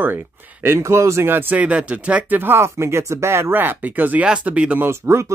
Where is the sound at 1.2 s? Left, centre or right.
Right.